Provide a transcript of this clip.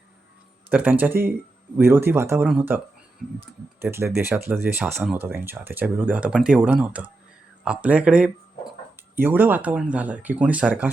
तर त्यांच्यातही विरोधी वातावरण होतं. तिथल्या देशातलं जे शासन होतं त्यांच्या, त्याच्या विरोधी होतं, पण ते एवढं नव्हतं. आपल्याकडे एवढं वातावरण झालं की कोणी सरकार.